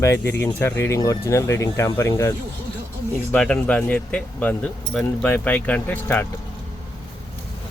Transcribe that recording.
తిరిగింది sir. Reading original, reading tampering కాదు. ఇది బటన్ బంద్ చేస్తే బంద్, బంద్ బై పైకి అంటే స్టార్ట్.